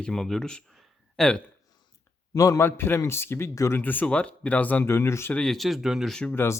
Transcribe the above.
Çekim alıyoruz. Evet. Normal Pyraminx gibi görüntüsü var. Birazdan döndürüşlere geçeceğiz. Döndürüşü biraz